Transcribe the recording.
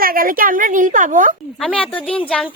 লাগালে কি আমরা ঋণ পাবো? আমি এতদিন জানতাম।